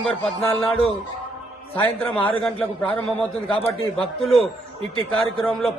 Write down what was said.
November 14 నాడు సాయంత్రం 6 గంటలకు ప్రారంభమవుతుంది. కాబట్టి భక్తులు ఇట్టి కార్యక్రమంలో.